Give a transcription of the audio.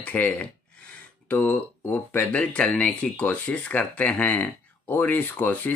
थे, तो वो पैदल चलने की कोशिश करते हैं और इस कोशिश।